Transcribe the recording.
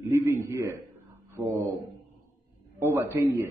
Living here for over 10 years.